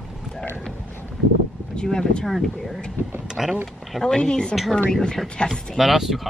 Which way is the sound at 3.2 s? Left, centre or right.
Centre.